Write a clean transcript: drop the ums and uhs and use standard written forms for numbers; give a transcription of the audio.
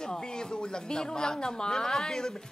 Biro lang naman. Biro lang naman. May mga biro.